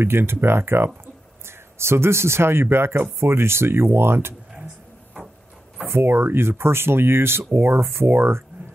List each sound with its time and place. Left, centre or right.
0.0 s speech: right
5.9 s speech: right